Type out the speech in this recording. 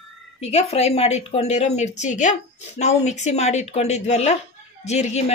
ಈಗ ಫ್ರೈ ಮಾಡಿ ಇಟ್ಕೊಂಡಿರೋ ಮಿರ್ಚಿಗೆ ನಾವು ಮಿಕ್ಸಿ ಮಾಡಿ ಇಟ್ಕೊಂಡಿದ್ವಲ್ಲ ಜೀರಿಗೆ.